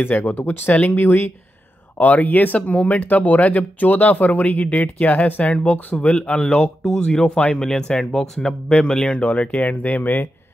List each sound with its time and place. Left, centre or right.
0.0 s speech: left
2.0 s speech: left
7.6 s speech: centre
9.0 s speech: left